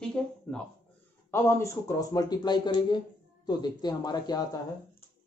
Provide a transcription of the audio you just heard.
ठीक है। नाउ अब हम इसको क्रॉस मल्टीप्लाई करेंगे तो देखते हैं हमारा क्या आता है।